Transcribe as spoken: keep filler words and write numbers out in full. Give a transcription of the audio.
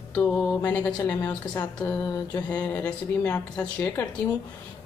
तो मैंने कहा चले मैं उसके साथ जो है रेसिपी मैं आपके साथ शेयर करती हूँ।